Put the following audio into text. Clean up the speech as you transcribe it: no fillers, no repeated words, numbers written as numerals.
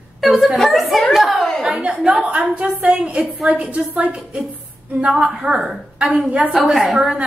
That was a person, though. I know, no, I'm just saying it's like, just like, it's not her. I mean, yes, it was her in that.